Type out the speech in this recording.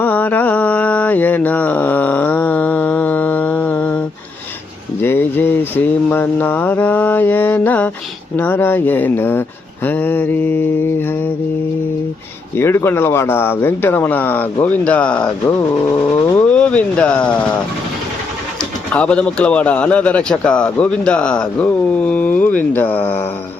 Narayana, జై జై శ్రీమన్నారాయణ నారాయణ హరి హరి. ఏడుకొండలవాడ వెంకటరమణ గోవింద గోవింద. ఆపదముక్కలవాడ అనాథ రక్షక గోవింద గోవింద.